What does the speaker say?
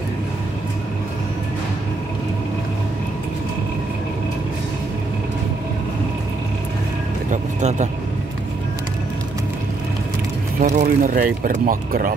Otetaanpas täältä Carolina Reaper makkaraa.